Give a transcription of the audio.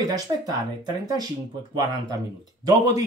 Dovete aspettare 35-40 minuti. Dopodiché